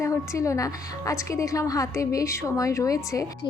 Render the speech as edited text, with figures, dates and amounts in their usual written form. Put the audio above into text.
হচ্ছিল না। আজকে দেখলাম হাতে বেশ সময় রয়েছে।